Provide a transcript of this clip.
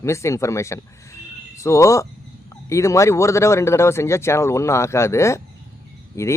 Misinformation. So இது மாதிரி ஒரு தடவை ரெண்டு தடவை செஞ்சால் சேனல் ஒன்றும் ஆகாது. இதே.